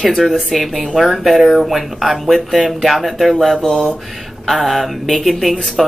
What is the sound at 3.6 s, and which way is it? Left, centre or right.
Mantra, centre.